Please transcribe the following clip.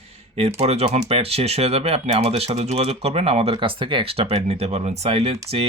এরপরে যখন প্যাড শেষ হয়ে যাবে আপনি আমাদের সাথে যোগাযোগ করবেন, আমাদের কাছ থেকে এক্সট্রা প্যাড নিতে পারবেন। চাইলে চেয়ে।